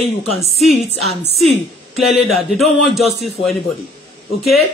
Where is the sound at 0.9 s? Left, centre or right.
Left.